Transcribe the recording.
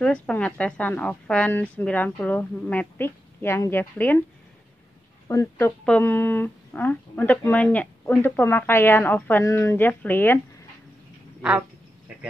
Pengetesan oven 90 Matic yang Javelin. Untuk pemakaian oven Javelin.